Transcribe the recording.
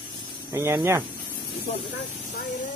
Anh em nhé.